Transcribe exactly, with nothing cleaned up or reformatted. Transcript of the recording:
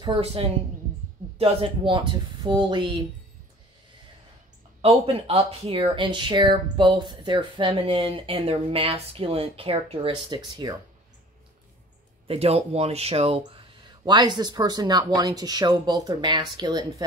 Person doesn't want to fully open up here and share both their feminine and their masculine characteristics here. They don't want to show. Why is this person not wanting to show both their masculine and